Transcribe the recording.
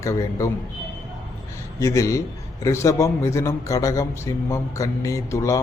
வேண்டும். இதில் ரிஷபம், மிதுனம், கடகம், சிம்மம், கன்னி, துலாம்,